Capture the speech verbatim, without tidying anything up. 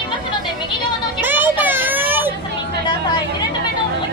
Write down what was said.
バイバイ。